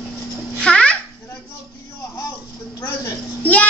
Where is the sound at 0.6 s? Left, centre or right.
Centre.